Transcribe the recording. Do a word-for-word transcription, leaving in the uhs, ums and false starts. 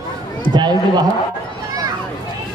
जाएगी बाहर।